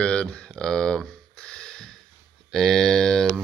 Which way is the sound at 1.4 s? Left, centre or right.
Centre.